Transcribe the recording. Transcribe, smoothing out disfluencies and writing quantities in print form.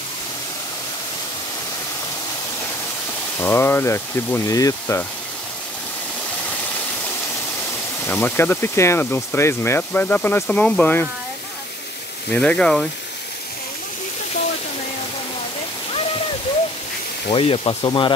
Olha que bonita. É uma queda pequena, de uns 3 metros, vai dar pra nós tomar um banho. Ah, é massa. Bem legal, hein? Tem uma vista boa também, ó, vamos lá ver. Arara azul! Olha, passou uma